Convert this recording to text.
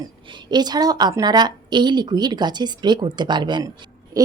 এছাড়াও আপনারা এই লিকুইড গাছে স্প্রে করতে পারবেন।